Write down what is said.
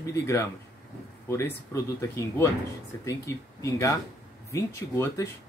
Miligramas por esse produto aqui em gotas, você tem que pingar 20 gotas.